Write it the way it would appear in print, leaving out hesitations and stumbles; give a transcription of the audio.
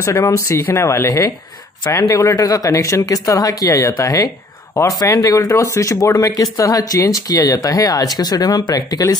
Video में हम सीखने वाले हैं फैन रेगुलेटर का कनेक्शन किस तरह किया जाता है और फैन रेगुलेटर को स्विच बोर्ड में किस तरह चेंज किया जाता है। आज के वीडियो में हम प्रैक्टिकली।